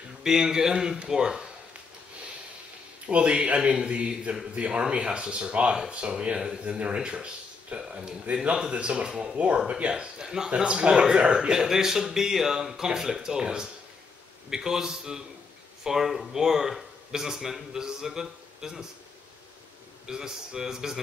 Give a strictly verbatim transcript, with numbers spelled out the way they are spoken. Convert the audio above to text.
Being in war. Well, the I mean the, the the army has to survive, so yeah, it's in their interest. To, I mean, they, not that they so much want war, but yes, that's Not, not war. kind of their, yeah. They, they should be um, conflict always, Yes. because uh, for war businessmen, this is a good business. Business is business.